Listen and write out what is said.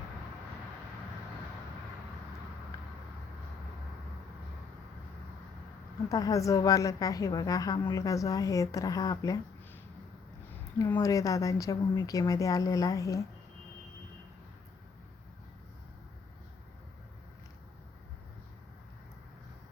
आता हा जो बालक आहे बघा, हा मुलगा जो आहे तर हा आपल्या मोरे दादांच्या भूमिकेमध्ये आलेला आहे.